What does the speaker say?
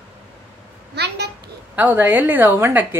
ಮಂಡಕ್ಕಿ. ಹೌದಾ, ಎಲ್ಲಿದಾವು ಮಂಡಕ್ಕಿ?